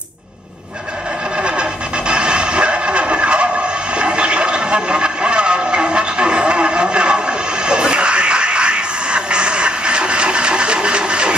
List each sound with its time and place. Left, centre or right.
1.4 s vehicle: right